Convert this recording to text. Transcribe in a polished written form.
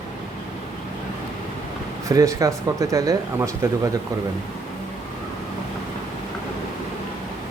Fresh কাজ করতে চাইলে আমার সাথে যোগাযোগ করবেন।